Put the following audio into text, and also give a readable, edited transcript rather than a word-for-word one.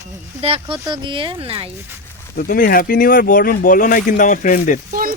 দেখো তো গিয়ে নাই। তো তুমি happy new year বলো নাই কিন্তু আমার ফ্রেন্ডদের। কোন?